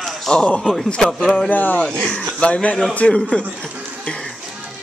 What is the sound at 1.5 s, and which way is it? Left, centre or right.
Speech, left.